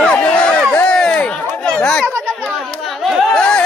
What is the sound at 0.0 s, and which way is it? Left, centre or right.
Run, centre.